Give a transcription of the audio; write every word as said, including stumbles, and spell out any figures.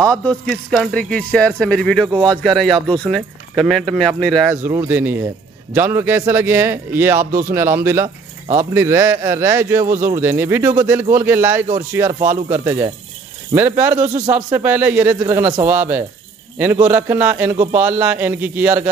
आप दोस्त किस कंट्री, किस शहर से मेरी वीडियो को वॉच कर रहे हैं, ये आप दोस्तों ने कमेंट में अपनी राय ज़रूर देनी है। जानवर कैसे लगे हैं ये आप दोस्तों ने अल्हम्दुलिल्लाह अपनी राय राय जो है वो ज़रूर देनी है। वीडियो को दिल खोल के लाइक और शेयर फॉलो करते जाए। मेरे प्यारे दोस्तों, सबसे पहले ये रिज़्क रखना सवाब है, इनको रखना, इनको पालना, इनकी केयर।